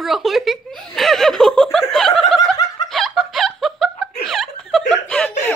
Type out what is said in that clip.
Rowing.